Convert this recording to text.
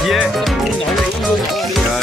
Yeah.